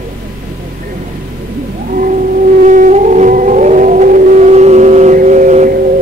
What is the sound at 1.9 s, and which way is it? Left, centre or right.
Howl, right.